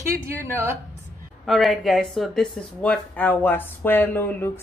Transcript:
Kid you not. All right guys, so this is what our Swello looks